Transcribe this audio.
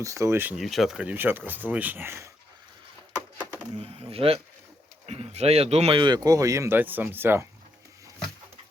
Тут столичні, дівчатка, дівчатка столичні. Вже я думаю, якого їм дати самця.